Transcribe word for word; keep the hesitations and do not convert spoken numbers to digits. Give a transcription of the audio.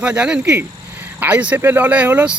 জানেন কি? আইএসএফের লড়াই হলো।